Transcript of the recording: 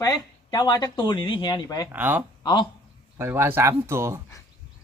ไปเจ้าว่าจักตัวนี่นี่แหนี่ไป เอา เอา ไปว่าสามตัว